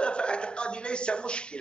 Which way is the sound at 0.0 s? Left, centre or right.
Left.